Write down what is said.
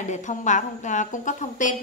Để thông báo cung cấp thông tin.